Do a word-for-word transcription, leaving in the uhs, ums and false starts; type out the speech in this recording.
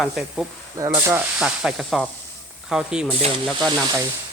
ปั่นเสร็จปุ๊บแล้วเราก็ตักใส่กระสอบเข้าที่เหมือนเดิม แล้วก็นำไป